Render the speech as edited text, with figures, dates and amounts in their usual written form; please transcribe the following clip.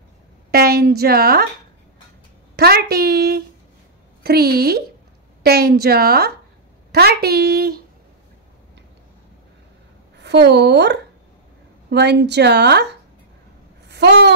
10 ja 30. 3 10 ja 30. 4 1 ja 4.